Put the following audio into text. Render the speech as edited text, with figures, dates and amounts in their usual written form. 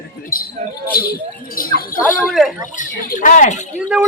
காலைல விடு. ஏய். இந்த.